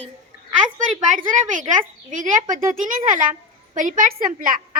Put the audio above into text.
आज परिपाठ जरा वेगळ्या पद्धतीने झाला. परिपाठ संपला.